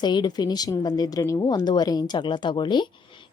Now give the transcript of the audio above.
Side finishing ಬಂದಿದ್ದರೆ ನೀವು 1.5 inch ಅಗಲ ತಗೊಳ್ಳಿ.